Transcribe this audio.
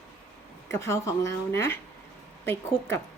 กะเพราของเรานะ ไปคลุกกับ